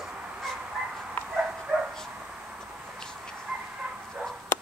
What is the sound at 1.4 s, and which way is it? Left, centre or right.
Dog, centre.